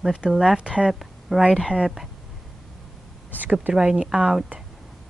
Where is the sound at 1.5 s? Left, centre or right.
Centre.